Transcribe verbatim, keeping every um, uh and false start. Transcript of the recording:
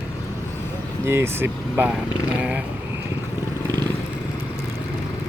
ยี่สิบบาทนะฮะ